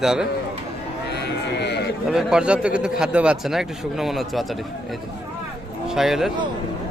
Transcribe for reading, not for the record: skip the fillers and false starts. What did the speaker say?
হবে, তবে পর্যাপ্ত কিন্তু খাদ্য পাচ্ছে না, একটু শুকনো মনে হচ্ছে বাচ্চাটি। এই যে সাইলের।